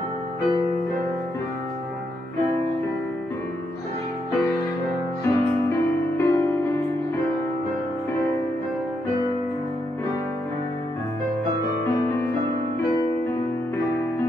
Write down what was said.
(no speech)